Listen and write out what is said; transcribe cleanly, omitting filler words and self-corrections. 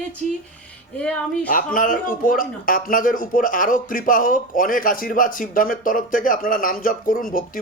আমি আপনাদের উপর আরও কৃপা হোক, অনেক আশীর্বাদ শিবধামের তরফ থেকে। আপনারা নাম জপ করুন, ভক্তি।